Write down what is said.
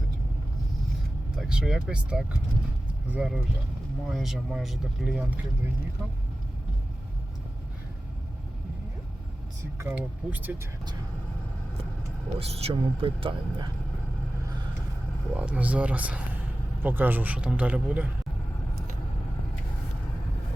Так що якось так. Зараз вже майже майже до клієнтки доїхав. І цікаво, пустять. Ось в чому питання. Ладно, зараз покажу, що там далі буде.